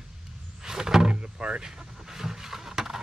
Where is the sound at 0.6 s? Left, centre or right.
Centre.